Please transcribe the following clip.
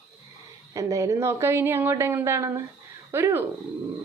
എന്തായാലും നോക്കാം ഇനി അങ്ങോട്ട് എന്താണെന്ന്. ഒരു.